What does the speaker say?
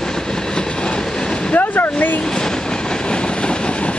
Those are neat.